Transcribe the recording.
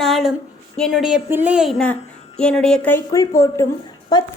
நாளும் என்னுடைய பிள்ளையை நான் என்னுடைய கைக்குள் போட்டும் 10.